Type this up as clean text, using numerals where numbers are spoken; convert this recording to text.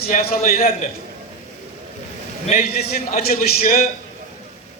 Siyasal eylemdir. Meclisin açılışı.